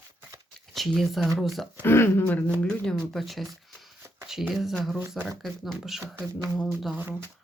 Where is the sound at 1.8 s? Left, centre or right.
Left.